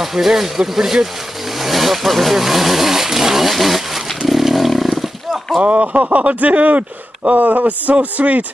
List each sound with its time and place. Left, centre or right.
0.0 s speech: centre
1.6 s speech: centre
4.3 s chainsaw: centre
5.6 s speech: right